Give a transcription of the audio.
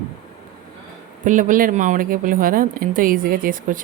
పుల్ల పుల్ల మామిడికాయ పులిహోర ఎంతో ఈజీగా చేసుకోవచ్చు.